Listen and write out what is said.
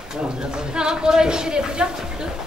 Tamam, orayı da şöyle yapacağım. Dur.